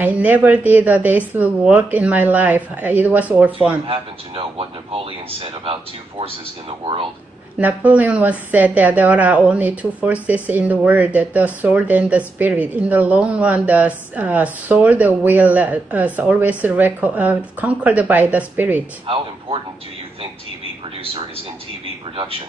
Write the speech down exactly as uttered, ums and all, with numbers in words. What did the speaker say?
I never did a day's work in my life. It was all Do you fun. happen to know what Napoleon said about two forces in the world? Napoleon once said that there are only two forces in the world, the sword and the spirit. In the long run, the uh, sword will uh, is always reco- uh, conquered by the spirit. How important do you think T V producer is in T V production?